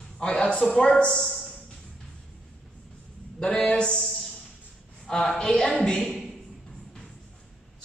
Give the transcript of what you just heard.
Okay, at supports, that is A and B.